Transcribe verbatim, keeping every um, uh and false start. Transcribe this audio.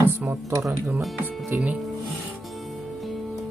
Motor ya teman, seperti ini.